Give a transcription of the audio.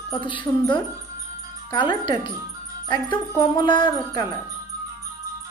কত সুন্দর কালারটা, কি একদম কমলার কালার।